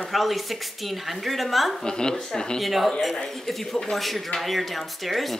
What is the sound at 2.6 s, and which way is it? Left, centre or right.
Speech, centre.